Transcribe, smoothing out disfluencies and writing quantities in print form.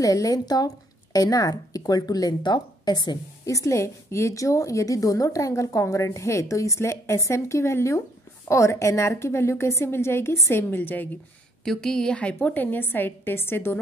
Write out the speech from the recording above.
Length of NR equal to length of SM। इसलिए ये जो यदि दोनों ट्रायंगल कॉन्ग्रुएंट है तो इसलिए SM की वैल्यू और NR की वैल्यू कैसे मिल जाएगी, सेम मिल जाएगी, क्योंकि ये hypotenuse side test से दोनों।